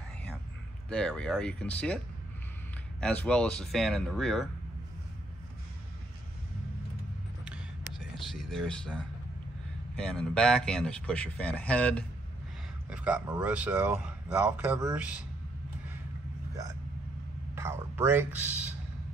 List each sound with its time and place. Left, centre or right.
0.8 s speech: centre
3.0 s speech: centre
8.2 s speech: centre
17.6 s speech: centre